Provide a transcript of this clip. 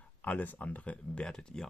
Alles andere werdet ihr